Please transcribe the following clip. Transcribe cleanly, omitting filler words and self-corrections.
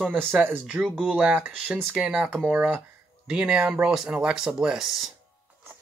On the set is Drew Gulak, Shinsuke Nakamura, Dean Ambrose, and Alexa Bliss.